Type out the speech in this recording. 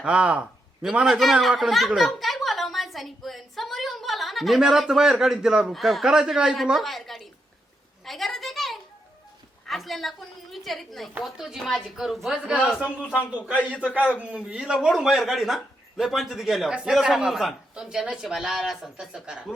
हा, मी म्हणायचो नाही वाकडं तिकडं. लांब जाऊन काय बोलावं माणसानी, पण समोर येऊन बोलावं ना. काय निम्या रात बाहेर काढीन तिला. करायचं काय तुला? बाहेर काढीन. काय गरज आहे काय? असल्यांना कोण विचारित नाही. नको तुझी माझी करू बस ग. तुला समजून सांगतो काय इथं काय, हिला ओढून बाहेर काढी ना लय पंचायती गेल्यावर. हिला कसं करा बाबा? समजून सांग. तुमच्या नशिबाला आला असेल तसं करा.